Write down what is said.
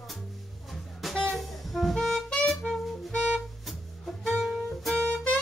(no speech)